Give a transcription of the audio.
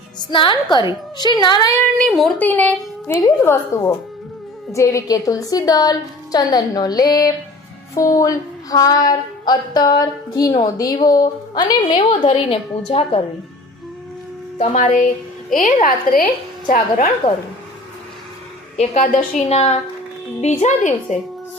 સ્નાન કરી શ્રી નારાયણની મૂર્તિને વિવિધ વસ્તુઓ જેવી કે તુલસીદલ, ચંદનનો લેપ, ફૂલ, હાર, અત્તર, ઘીનો દીવો અને મેવો ધરીને પૂજા કરવી. તમારે એ રાત્રે જાગરણ કરવું. એકાદશીના બીજા દિવસે.